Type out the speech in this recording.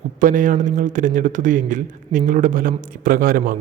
ഉപ്പനെയാണ് നിങ്ങൾ തിരഞ്ഞെടുത്തത് എങ്കിൽ നിങ്ങളുടെ ഫലം ഇപ്രകാരമാകും.